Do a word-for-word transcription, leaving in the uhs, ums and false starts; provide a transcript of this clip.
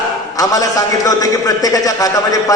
आम्हाला सांगितलं होतं की प्रत्येकाच्या खात्यामध्ये.